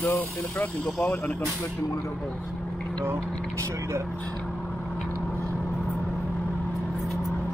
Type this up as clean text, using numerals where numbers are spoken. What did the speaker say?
Go in the truck and go forward, and it's gonna flush in one of those holes. So, I'll show you that.